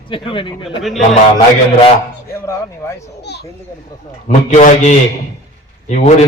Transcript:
ನಮ್ಮ ನಾಗೇಂದ್ರ, ಮುಖ್ಯವಾಗಿ ಈ ಊರಿನ.